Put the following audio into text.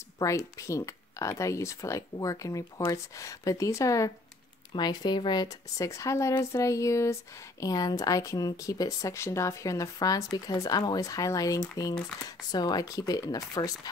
bright pink that I use for like work and reports. But these are my favorite 6 highlighters that I use, and I can keep it sectioned off here in the front because I'm always highlighting things, so I keep it in the first